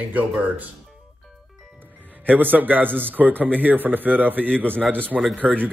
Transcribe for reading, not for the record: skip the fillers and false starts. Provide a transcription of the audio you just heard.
And go Birds. Hey, what's up, guys? This is Corey Clement here from the Philadelphia Eagles, and I just want to encourage you